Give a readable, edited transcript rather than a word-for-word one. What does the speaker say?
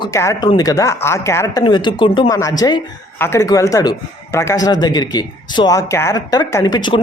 ఒక క్యారెక్టర్ ఉంది కదా, ఆ క్యారెక్టర్ని వెతుక్కుంటూ మన అజయ్ అక్కడికి వెళ్తాడు ప్రకాష్ రాజ్ దగ్గరికి. సో ఆ క్యారెక్టర్ కనిపించకుండా.